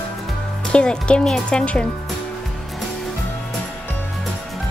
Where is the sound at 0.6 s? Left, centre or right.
Centre.